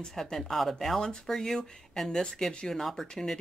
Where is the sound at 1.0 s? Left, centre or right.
Centre.